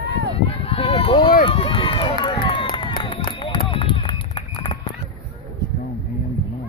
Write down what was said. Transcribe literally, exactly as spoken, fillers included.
Hey, boy! Strong hands and all.